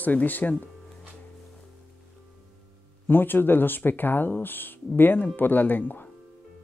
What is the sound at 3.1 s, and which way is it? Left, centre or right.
Speech, left.